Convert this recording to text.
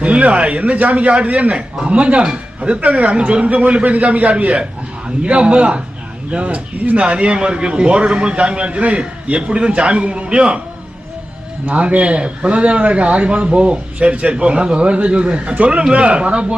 இல்ல, என்ன சாமிக்கு ஆடுது என்ன? அம்மன் சாமி. அதுதான் அங்க சொரிமுத்தன் கோயில்ல போய் இந்த சாமிக்கு ஆடுவிய? அங்க அம்மதான். இது இந்த அநியாயமா இருக்கு. இப்ப போற இடம் சாமி ஆடுச்சுன்னா எப்படிதான் சாமி கும்பிட முடியும்? நாங்க குலதெய்வ ஆடி மாதம் போவோம். சரி சரி போங்க. நான் விவரத்தை சொல்றேன். சொல்லுங்களா. படம்.